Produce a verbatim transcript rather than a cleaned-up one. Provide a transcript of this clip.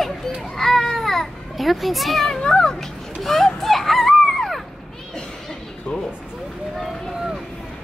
Airplane's taking Cool.